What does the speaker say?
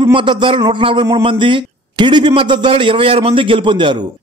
మద్దతుదారులు 143 మంది, టీడీపీ మద్దతుదారులు 26 మంది గెలుపొందారు.